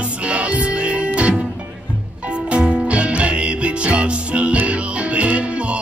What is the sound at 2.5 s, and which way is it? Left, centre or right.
Music, right.